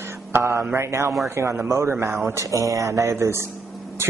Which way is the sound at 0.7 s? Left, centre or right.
Right.